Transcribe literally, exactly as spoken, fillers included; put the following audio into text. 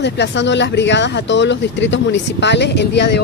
Desplazando las brigadas a todos los distritos municipales. El día de hoy.